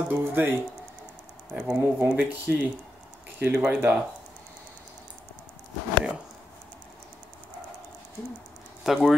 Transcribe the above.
Dúvida aí. Vamos ver o que ele vai dar. Aí, ó. Tá gordinho.